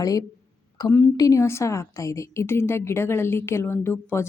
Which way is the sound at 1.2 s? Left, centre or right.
Left.